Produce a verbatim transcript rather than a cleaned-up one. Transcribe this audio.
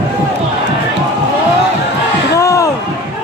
Come on!